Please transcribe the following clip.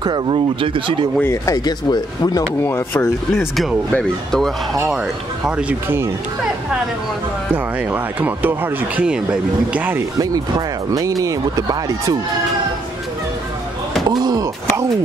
Crap rude just because she didn't win. Hey, guess what? We know who won first. Let's go. Baby, throw it hard. Hard as you can. No, I am. All right, come on. Throw it hard as you can, baby. You got it. Make me proud. Lean in with the body, too. Oh, four.